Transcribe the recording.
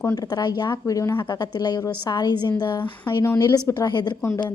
ಅನ್ಕೊಂಡಿರ್ತಾರೆ, ಯಾಕೆ ವಿಡಿಯೋನ ಹಾಕಾಕತ್ತಿಲ್ಲ ಇವರು, ಸಾರೀಸಿಂದ ಏನೋ ನಿಲ್ಲಿಸ್ಬಿಟ್ರೆ ಹೆದರ್ಕೊಂಡು.